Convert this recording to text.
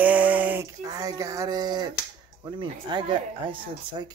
I got it. What do you mean? I said psychic.